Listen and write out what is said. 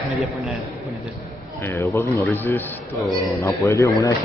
Παιχνίδια που είναι Όπως γνωρίζεις, το ΑΠΟΕΛ η Ομόνοια έχει.